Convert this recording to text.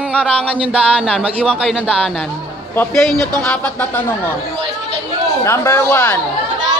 Harangan yung daanan, mag-iwan kayo ng daanan. Kopyahin nyo tong apat na tanong, oh. Number 1.